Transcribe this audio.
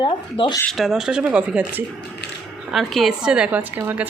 রাত 10টার সময় কফি খাচ্ছি। আর কে এসছে দেখো আজকে আমার কাছে।